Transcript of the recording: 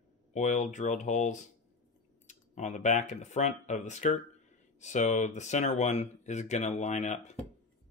Oil drilled holes on the back and the front of the skirt. So the center one is going to line up.